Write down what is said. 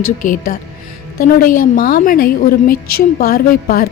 என்று கேட்டார். தன்னுடைய மாமனை ஒரு மெச்சும் பார்வை.